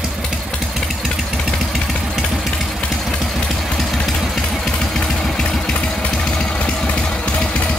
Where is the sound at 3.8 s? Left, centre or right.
Centre.